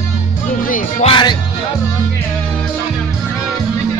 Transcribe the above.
Qua đấy.